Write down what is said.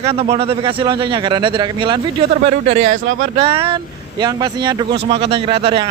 Tekan tombol notifikasi loncengnya agar Anda tidak ketinggalan video terbaru dari HS Lover, dan yang pastinya dukung semua konten kreator yang